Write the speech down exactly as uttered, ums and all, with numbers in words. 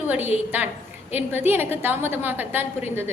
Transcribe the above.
திருவடியைத்தான் என்பது எனக்கு தாமதமாகத்தான் புரிந்தது.